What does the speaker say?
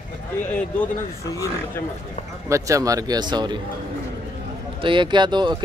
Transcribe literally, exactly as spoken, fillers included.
ये दो दिन की सूई है, बच्चा मर गया। बच्चा मर गया, सॉरी। तो ये क्या दो?